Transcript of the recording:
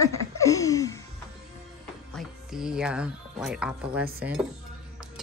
Like the white opalescent.